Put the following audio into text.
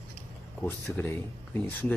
Ghost gray, 끈이 숨겨.